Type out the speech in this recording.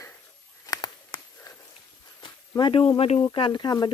มาดูกันค่ะมา